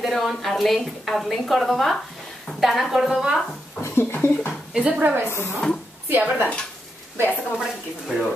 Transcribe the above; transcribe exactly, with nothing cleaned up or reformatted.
Calderón, Arlene, Arlene Córdoba, Dana Córdoba. Es de prueba esto, ¿no? Sí, a verdad. Ve, hasta como por aquí. Pero...